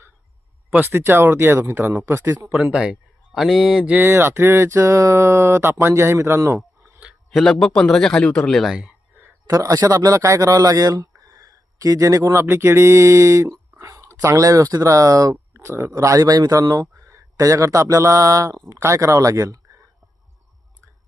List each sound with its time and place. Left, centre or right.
0.7 s speech: right
2.7 s speech: centre
3.3 s speech: centre
4.0 s speech: right
7.3 s a man's voice: centre
8.6 s speech: centre
9.5 s a man's voice: right
12.4 s speech: right
15.5 s speech: right
15.9 s speech: right
16.2 s speech: right